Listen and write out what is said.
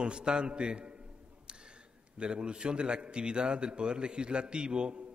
Constante de la evolución de la actividad del Poder Legislativo.